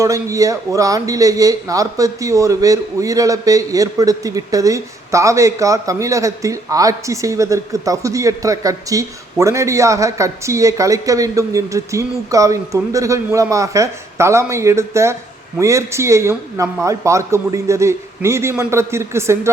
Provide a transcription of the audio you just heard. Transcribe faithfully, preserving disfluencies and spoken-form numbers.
தொடங்கிய ஒரு ஆண்டிலேயே நாற்பத்தி ஓரு பேர் உயிரிழப்பை ஏற்படுத்திவிட்டது. தவெக தமிழகத்தில் ஆட்சி செய்வதற்கு தகுதியற்ற கட்சி, உடனடியாக கட்சியை கலைக்க வேண்டும் என்று திமுகவின் தொண்டர்கள் மூலமாக தலைமை எடுத்த முயற்சியையும் நம்மால் பார்க்க முடிந்தது. நீதிமன்றத்திற்கு சென்ற.